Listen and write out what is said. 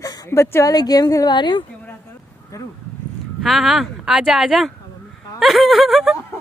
बच्चे वाले गेम खिलवा रही हूँ। हाँ हाँ आजा आजा।